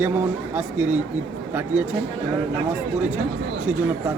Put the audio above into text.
যেমন আজকের এই ঈদ কাটিয়েছেন এবং নামাজ পড়েছেন, সেজন্য তার।